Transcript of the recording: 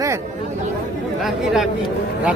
রাখি রাখি।